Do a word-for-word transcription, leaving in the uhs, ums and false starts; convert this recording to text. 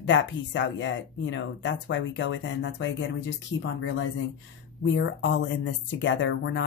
that piece out yet. You know, that's why we go within. That's why, again, we just keep on realizing we are all in this together. We're not